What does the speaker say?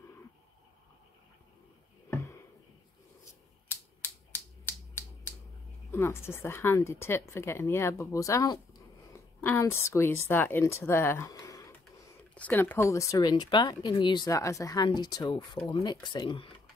And that's just a handy tip for getting the air bubbles out. And squeeze that into there. Just going to pull the syringe back and use that as a handy tool for mixing.